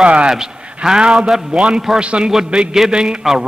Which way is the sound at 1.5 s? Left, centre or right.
Right.